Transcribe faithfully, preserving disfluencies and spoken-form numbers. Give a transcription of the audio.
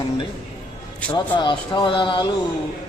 ఉంది. తర్వాత అష్టావధానాలు.